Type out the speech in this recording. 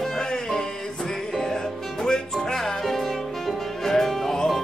Crazy witchcraft and all.